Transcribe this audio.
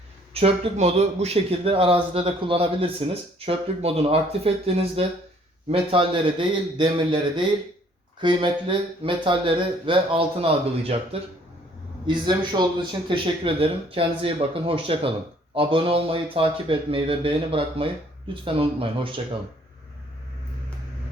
Çöplük modu bu şekilde arazide de kullanabilirsiniz. Çöplük modunu aktif ettiğinizde metalleri değil, demirleri değil, kıymetli metalleri ve altın algılayacaktır. İzlemiş olduğunuz için teşekkür ederim. Kendinize iyi bakın. Hoşça kalın. Abone olmayı, takip etmeyi ve beğeni bırakmayı lütfen unutmayın. Hoşça kalın.